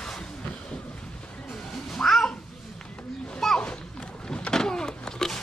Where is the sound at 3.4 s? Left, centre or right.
Centre.